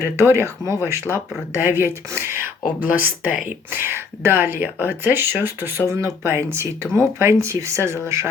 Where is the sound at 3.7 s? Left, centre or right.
Right.